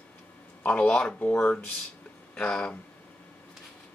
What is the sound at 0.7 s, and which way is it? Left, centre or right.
Speech, left.